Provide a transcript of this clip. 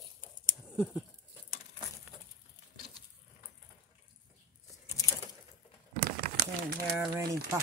They're already